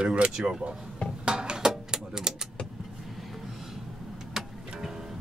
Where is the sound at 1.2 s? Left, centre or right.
Right.